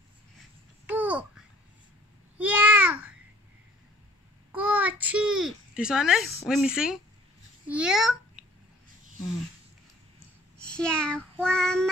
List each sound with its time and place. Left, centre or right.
0.8 s babbling: centre
4.5 s a sound: centre
6.4 s a child's voice: centre
10.6 s child singing: centre